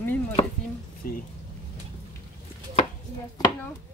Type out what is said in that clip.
Mismo decimos. Sí. Y así no.